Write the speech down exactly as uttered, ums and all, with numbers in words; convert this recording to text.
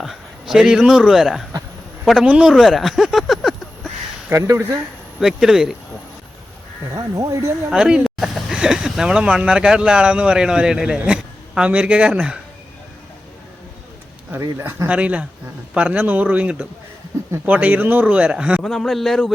ശരി, ഇരുന്നൂറ് രൂപ തരാം. പോട്ടെ, മുന്നൂറ് രൂപ തരാം. കണ്ടുപിടിച്ച വ്യക്തിയുടെ പേര്? No idea. അറിയില്ല. നമ്മളെ മണ്ണാർക്കാടുള്ള ആളാന്ന് പറയണ പോലെയാണ് അല്ലേ? അമേരിക്കക്കാരനാ. അറിയില്ല. അറിയില്ല. പറഞ്ഞ നൂറ് രൂപയും കിട്ടും. പോട്ടെ, ഇരുന്നൂറ് രൂപ തരാം. അപ്പൊ നമ്മളെല്ലാവരും.